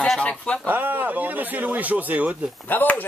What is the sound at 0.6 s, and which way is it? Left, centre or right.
Speech, right.